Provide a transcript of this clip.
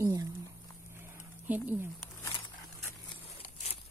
อีหยัง เห็ดอีหยัง